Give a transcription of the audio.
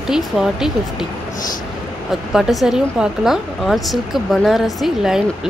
40, 50. பட்டு சாரியும் பார்க்கலாம். Art silk, Banarasi,